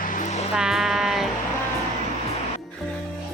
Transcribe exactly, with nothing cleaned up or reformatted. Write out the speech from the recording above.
บ๊ายบาย